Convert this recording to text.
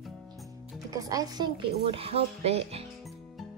Because I think it would help it.